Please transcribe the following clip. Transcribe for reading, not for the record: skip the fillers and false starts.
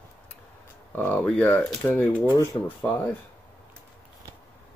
We got Infinity Wars number 5.